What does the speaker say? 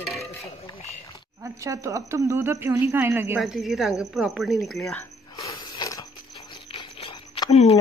अच्छा, तो अब तुम दूध और फ्योनी खाने लगे हो। बाजी जी रंग प्रॉपर नहीं निकलिया।